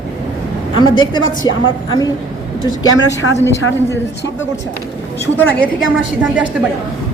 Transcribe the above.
আমরা দেখতে পাচ্ছি, আমি একটু ক্যামেরার সাহায্য নিয়ে সাহায্য শব্দ করছে না। সুতরাং এ থেকে আমরা সিদ্ধান্তে আসতে পারি।